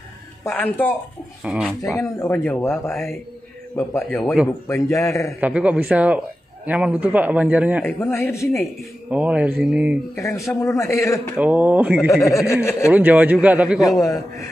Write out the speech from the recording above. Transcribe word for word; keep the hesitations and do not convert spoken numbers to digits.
Pak Anto. Heeh, saya kan orang Jawa, Pak Ai. Bapak Jawa, Loh. Ibu Banjar. Tapi kok bisa nyaman betul, Pak, Banjarnya? Eh, kan lahir di sini. Oh, lahir sini. Karangasem ulun lahir. Oh, gitu. Ulun Jawa juga, tapi kok Jawa.